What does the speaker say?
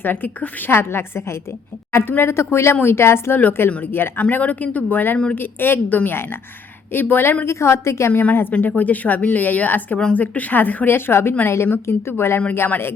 আর কি, খুব স্বাদ লাগছে খাইতে। আর তোমরা তো কইলাম ওইটা আসলো লোকাল মুরগি, আর আমরা ঘরে কিন্তু ব্রয়লার মুরগি একদমই আয় না। এই ব্রয়লার মুরগি খাওয়ার থেকে আমি আমার হাজব্যান্ডে কই যে সয়াবিন লই আইও, আজকে বরং একটু স্বাদ করিয়া সয়াবিন বানাইলাম, কিন্তু ব্রয়লার মুরগি আমার।